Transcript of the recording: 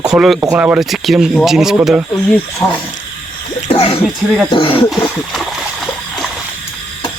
খোলো, ওখানে আবার হচ্ছে কিরম জিনিসপত্র। ওই সব ছেড়ে গেছে।